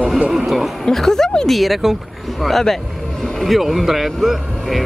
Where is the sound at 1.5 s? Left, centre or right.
Centre.